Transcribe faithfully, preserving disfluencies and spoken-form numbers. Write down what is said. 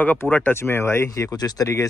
का पूरा टच में है भाई, ये कुछ इस तरीके।